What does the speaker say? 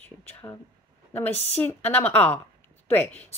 许昌。那么新啊，那么啊，对。